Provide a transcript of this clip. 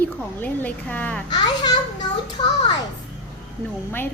ของเล่นเลยค่ะ I have no toys. หนูไม่